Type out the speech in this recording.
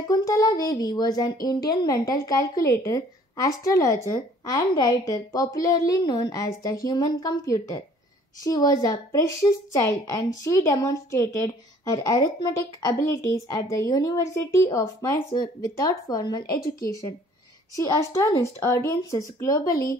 Shakuntala Devi was an Indian mental calculator, astrologer, and writer popularly known as the human computer. She was a precious child and she demonstrated her arithmetic abilities at the University of Mysore without formal education. She astonished audiences globally.